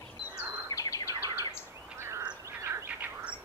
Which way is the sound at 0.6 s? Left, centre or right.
Left.